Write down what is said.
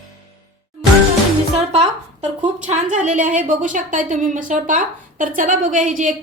मिसळ पाव तर खूप छान झालेले आहे, बघू शकताय तुम्ही मिसळ पाव. तर चला बघूया ही जी एक.